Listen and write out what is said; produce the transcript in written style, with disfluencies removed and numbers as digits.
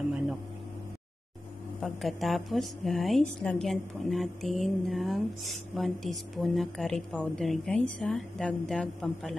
Manok. Pagkatapos guys, lagyan po natin ng 1 teaspoon na curry powder guys ha. Dagdag pampalasa.